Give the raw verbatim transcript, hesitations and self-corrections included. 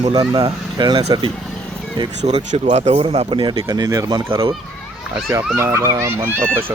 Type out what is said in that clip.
मुलांना खेळण्यासाठी एक सुरक्षित वातावरण आपण या ठिकाणी निर्माण करावं, असे आपणाला मनपा प्रशासन.